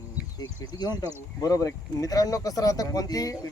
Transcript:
एक पेटी घेऊन टाकू. बरोबर आहे. मित्रांनो, कसं राहतं, कोणती